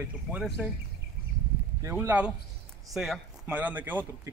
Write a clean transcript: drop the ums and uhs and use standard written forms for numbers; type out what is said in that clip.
Puede ser que un lado sea más grande que otro.